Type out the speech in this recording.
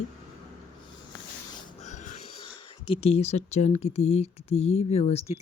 कितीही स्वच्छ आणि कितीही कितीही व्यवस्थित.